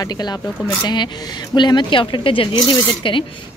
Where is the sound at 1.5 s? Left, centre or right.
Left.